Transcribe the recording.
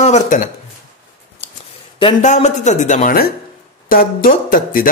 ആവർത്തനം. രണ്ടാമത്തെ തദ്ധിതമാണ് തദ്വത്തദ്ധിതം.